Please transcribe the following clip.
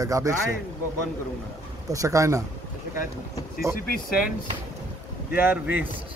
Garbage? काय बंद करूंक ना. तशें काय ना? तशें कांयच ना. CCP sends their waste.